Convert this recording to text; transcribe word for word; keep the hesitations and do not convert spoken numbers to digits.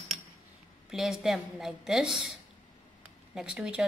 Place them like this next to each other.